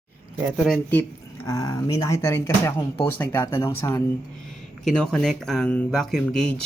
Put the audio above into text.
Kaya ito rin tip, may nakita rin kasi akong post nagtatanong saan kino-connect ang vacuum gauge.